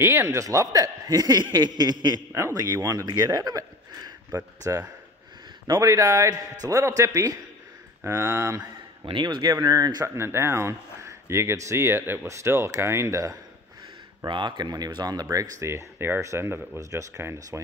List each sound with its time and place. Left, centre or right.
0.0 s a man's voice: right
0.4 s a man's voice: right
2.3 s speech: right
4.3 s speech: right
5.8 s speech: right
8.5 s speech: right
10.0 s speech: right
14.2 s speech: right
15.2 s speech: right